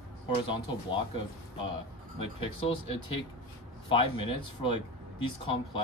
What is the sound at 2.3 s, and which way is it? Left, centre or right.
Speech, centre.